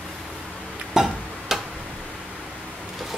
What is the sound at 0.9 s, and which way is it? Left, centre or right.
Music, centre.